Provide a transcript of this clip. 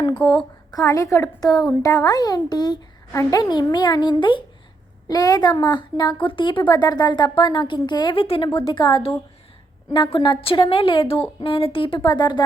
అనుకో, ఖాళీ కడుపుతో ఉంటావా ఏంటి అంటే నిమ్మి అనింది, లేదమ్మా నాకు తీపి పదార్థాలు తప్ప నాకు ఇంకేవి తినబుద్ధి కాదు, నాకు నచ్చడమే లేదు, నేను తీపి పదార్థాలు.